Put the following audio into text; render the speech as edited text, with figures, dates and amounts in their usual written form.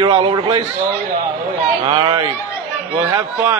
You're all over the place? Oh, yeah, oh, yeah. All right. Well, have fun.